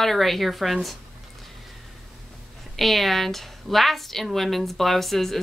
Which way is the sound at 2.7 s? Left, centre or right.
Centre.